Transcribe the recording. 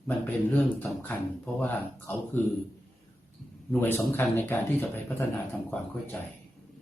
มันเป็นเรื่องสำคัญ เพราะว่าเขาคือ หน่วยสำคัญในการที่จะไปพัฒนาทำความเข้าใจ